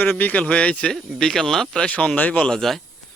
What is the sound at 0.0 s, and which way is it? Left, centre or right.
Speech, left.